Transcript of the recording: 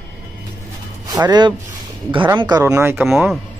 अरे गरम करो ना ई कमो।